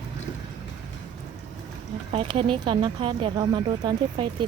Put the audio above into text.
ไปแค่นี้ก่อนนะคะ เดี๋ยวเรามาดูตอนที่ไฟติด